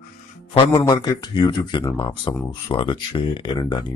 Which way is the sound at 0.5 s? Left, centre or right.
Centre.